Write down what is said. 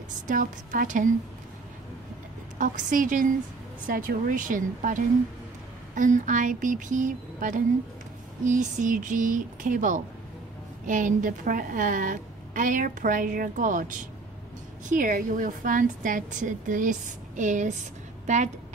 Stop button, oxygen saturation button, NIBP button, ECG cable, and air pressure gauge. Here you will find that this is bed.